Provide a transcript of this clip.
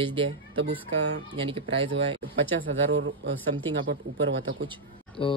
दिया है। तब उसका यानी कि प्राइस हुआ है 50,000 और समथिंग अबाउट ऊपर हुआ था कुछ। तो।